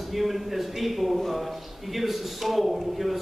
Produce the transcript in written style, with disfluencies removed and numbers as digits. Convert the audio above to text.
Human, as people, you give us a soul, you give us